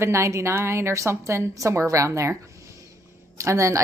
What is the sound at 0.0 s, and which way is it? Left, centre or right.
A woman's voice, right.